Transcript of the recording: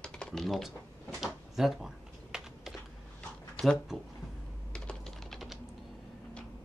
Not that one. Deadpool.